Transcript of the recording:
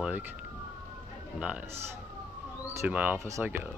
Lake. Nice. To my office I go.